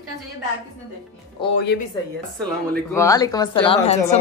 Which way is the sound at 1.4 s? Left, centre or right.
Centre.